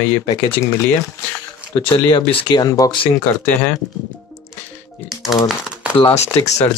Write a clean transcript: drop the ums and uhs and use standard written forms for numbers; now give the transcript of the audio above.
ये पैकेजिंग मिली है। तो चलिए अब इसकी अनबॉक्सिंग करते हैं। और प्लास्टिक।